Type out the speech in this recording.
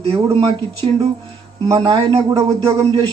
దేవుడు మాకు ఇచ్చిండు. మా నాయన కూడా ఉద్యోగం చేసి.